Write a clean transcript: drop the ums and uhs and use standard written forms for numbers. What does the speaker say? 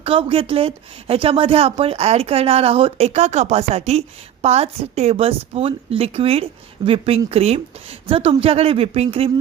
Cup घेतलेत, ह्याच्यामध्ये आपण ॲड करणार आहोत एका कपासाठी 5 tablespoon liquid whipping cream. जर तुमच्याकडे विपिंग क्रीम